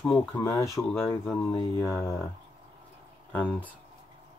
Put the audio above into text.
More commercial though than the and.